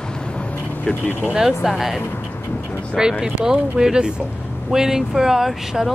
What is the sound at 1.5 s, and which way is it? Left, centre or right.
Speech, centre.